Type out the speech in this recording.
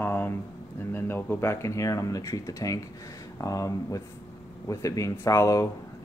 And then they'll go back in here, and I'm going to treat the tank with it being fallow.